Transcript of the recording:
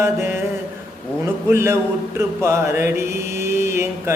உனக்குள்ள உற்று பாரடி என்.